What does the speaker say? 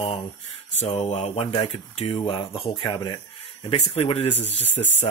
So one bag could do the whole cabinet. And basically what it is is just this